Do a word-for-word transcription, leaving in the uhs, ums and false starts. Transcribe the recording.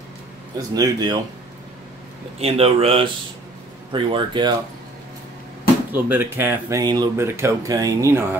This new deal, the Endorush pre-workout. A little bit of caffeine, a little bit of cocaine. You know how.